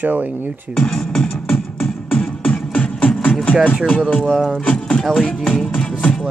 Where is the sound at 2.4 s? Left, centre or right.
Left.